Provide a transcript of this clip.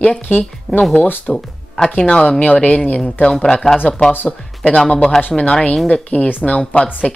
E aqui no rosto, aqui na minha orelha, então, por acaso, eu posso pegar uma borracha menor ainda, que senão pode ser.